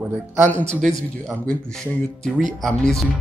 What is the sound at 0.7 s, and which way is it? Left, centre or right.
Speech, centre.